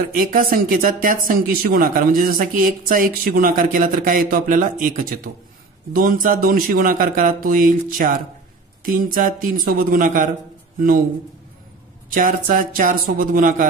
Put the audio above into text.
तर एका संख्येचा त्याच संख्येशी गुणाकार, म्हणजे जसा की एकचा एकशी गुणाकार केला तर काय येतो आपल्याला? एकच येतो. दोनचा दोनशी गुणाकार करा, तो येईल 4. तीनचा तीन सोबत गुणाकार 9. चारचा चार सोबत गुणाकार.